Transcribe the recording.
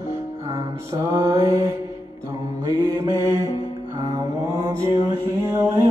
I'm sorry, don't leave me. I want you here with